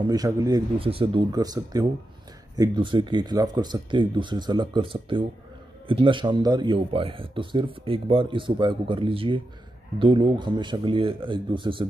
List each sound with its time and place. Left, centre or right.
0.0 s speech: centre